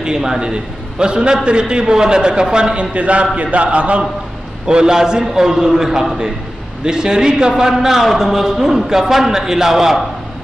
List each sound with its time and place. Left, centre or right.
0.0 s a man's voice: centre; by 3.3 s right
3.3 s a sound: right
4.6 s a man's voice: right